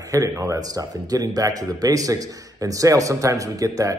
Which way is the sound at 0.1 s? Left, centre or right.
Right.